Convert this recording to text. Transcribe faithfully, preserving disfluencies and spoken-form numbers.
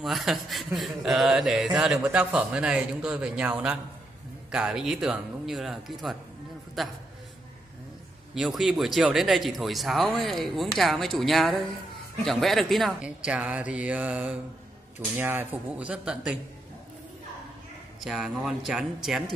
Mà để ra được một tác phẩm thế này chúng tôi phải nhào nặn cả cái ý tưởng cũng như là kỹ thuật rất là phức tạp. Nhiều khi buổi chiều đến đây chỉ thổi sáo với uống trà với chủ nhà thôi, chẳng vẽ được tí nào. Trà thì uh, chủ nhà phục vụ rất tận tình, trà ngon chán chén thì.